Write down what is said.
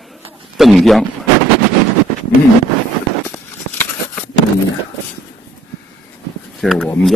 邓江。哎呀，这是我们家。